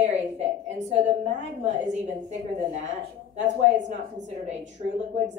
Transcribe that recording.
Very thick. And so the magma is even thicker than that. That's why it's not considered a true liquid.